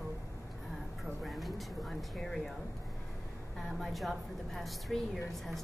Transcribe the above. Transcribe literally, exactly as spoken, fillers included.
uh, programming to Ontario. Uh, my job for the past three years has